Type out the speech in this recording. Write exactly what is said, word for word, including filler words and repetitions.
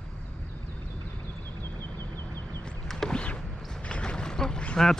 That's